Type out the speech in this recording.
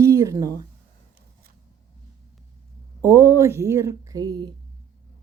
Вірно, огірки.